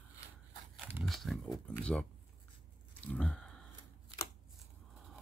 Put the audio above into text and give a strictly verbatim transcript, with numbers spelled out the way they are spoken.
And this thing opens up.